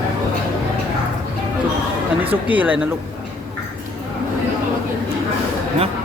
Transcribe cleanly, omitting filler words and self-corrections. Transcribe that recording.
อันนี้ซุกี้อะไรนะลูก นะ